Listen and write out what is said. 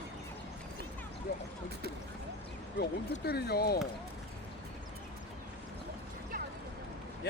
야, 언제 때리냐? 야, 언제 때리냐?